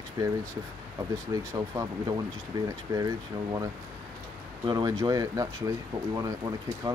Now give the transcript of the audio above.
Experience of this league so far, but we don't want it just to be an experience. You know, we want to enjoy it naturally, but we want to kick on.